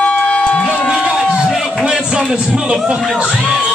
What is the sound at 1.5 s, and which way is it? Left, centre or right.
Speech, centre.